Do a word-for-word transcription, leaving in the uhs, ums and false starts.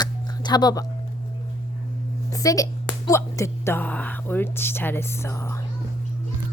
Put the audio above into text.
잡아봐. 세게. 우와, 됐다. 옳지, 잘했어.